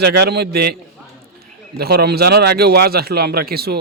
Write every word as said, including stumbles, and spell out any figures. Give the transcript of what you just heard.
জায়গার মধ্যে দেখো, রমজানের আগে ওয়াজ আসলো, আমরা কিছু।